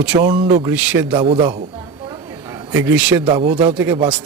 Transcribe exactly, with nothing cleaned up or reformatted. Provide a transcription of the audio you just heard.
প্রচণ্ড গ্রীষ্মের দাবদাহ, এই গ্রীষ্মের দাবদাহ থেকে বাঁচতে।